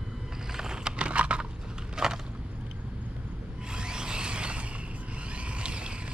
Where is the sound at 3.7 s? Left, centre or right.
Right.